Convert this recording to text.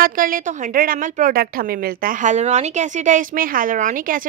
बात कर ले तो 100 ml product हमें मिलता है। हाइलुरोनिक एसिड है इसमें, हाइलुरोनिक एसिड।